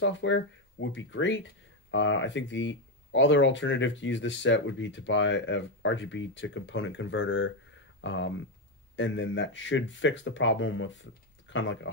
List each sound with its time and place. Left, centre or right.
0.0 s speech: left